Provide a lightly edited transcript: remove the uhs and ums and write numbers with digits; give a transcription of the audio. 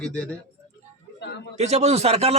देणे. त्याच्यापासून सरकारला.